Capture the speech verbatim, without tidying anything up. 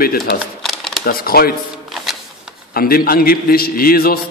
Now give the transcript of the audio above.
Angebetet hast. Das Kreuz, an dem angeblich Jesus